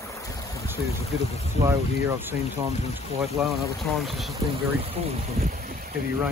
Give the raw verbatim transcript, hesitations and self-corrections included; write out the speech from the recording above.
You can see there's a bit of a flow here. I've seen times when it's quite low and other times this has been very full from heavy rain.